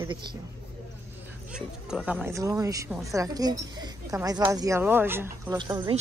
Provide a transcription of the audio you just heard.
Aqui, ó. Deixa eu colocar mais longe, mostrar aqui. Tá mais vazia a loja. A loja tava bem